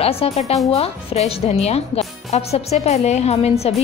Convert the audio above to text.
सा कटा हुआ फ्रेश धनिया। अब सबसे पहले हम इन सभी